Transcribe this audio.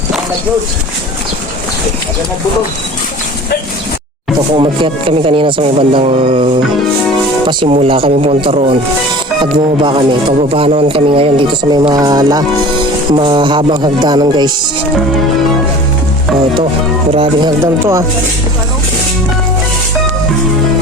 So kung umakyat kami kanina sa may bandang pasimula kami punta roon at bumaba kami. Pababa naman kami ngayon dito sa may mahabang hagdanan, guys. Oh, ito, grabing hagdan to ah.